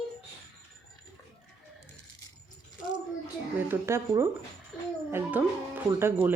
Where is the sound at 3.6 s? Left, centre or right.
Centre.